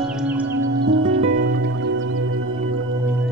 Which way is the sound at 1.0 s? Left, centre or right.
Right.